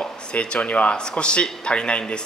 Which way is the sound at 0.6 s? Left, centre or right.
Left.